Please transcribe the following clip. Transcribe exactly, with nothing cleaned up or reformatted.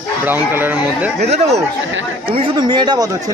Brown কালারের মধ্যে। বেঁধে দেবো, তুমি শুধু মেয়েটা বাঁধো।